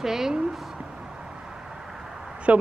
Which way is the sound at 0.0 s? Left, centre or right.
Centre.